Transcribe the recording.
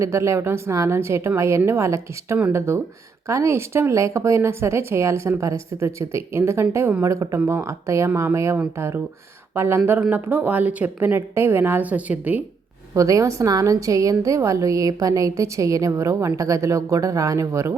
నిద్ర లేవటం, స్నానం చేయటం అవన్నీ వాళ్ళకి ఇష్టం ఉండదు. కానీ ఇష్టం లేకపోయినా సరే చేయాల్సిన పరిస్థితి వచ్చింది. ఎందుకంటే ఉమ్మడి కుటుంబం, అత్తయ్య మామయ్య ఉంటారు. వాళ్ళందరూ ఉన్నప్పుడు వాళ్ళు చెప్పినట్టే వినాల్సి వచ్చింది. ఉదయం స్నానం చేయంది వాళ్ళు ఏ పని అయితే చేయనివ్వరు, వంటగదిలోకి కూడా రానివ్వరు.